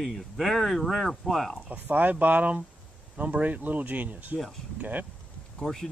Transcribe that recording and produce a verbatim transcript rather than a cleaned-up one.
Very rare plow. A five bottom, number eight Little Genius. Yes. Okay. Of course, you